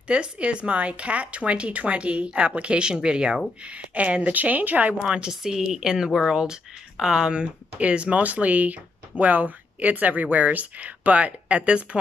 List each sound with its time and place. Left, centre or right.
0.1 s speech: right
5.1 s speech: centre